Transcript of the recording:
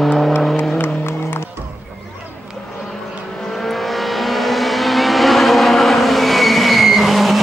(no speech)